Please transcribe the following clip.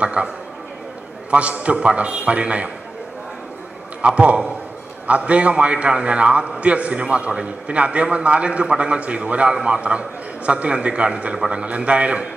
തുടക്കം ഫസ്റ്റ് പടം പരിണയം. അപ്പോൾ അദ്ദേഹമായിട്ടാണ് ഞാൻ ആദ്യ സിനിമ തുടങ്ങി. പിന്നെ അദ്ദേഹം 4-5 പടങ്ങൾ ചെയ്തു, ഒരാൾ മാത്രം, സത്യൻ അന്തിക്കാടിന് ചില പടങ്ങൾ. എന്തായാലും.